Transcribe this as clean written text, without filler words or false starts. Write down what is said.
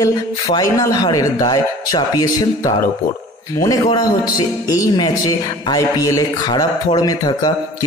Final হারের দায় চাপিয়েছেন তার ওপর। মনে করা হচ্ছে এই ম্যাচে আইপিএলে খারাপ ফর্মে থাকা।